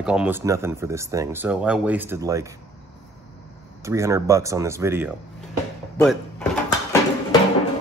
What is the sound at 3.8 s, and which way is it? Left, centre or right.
Speech, centre.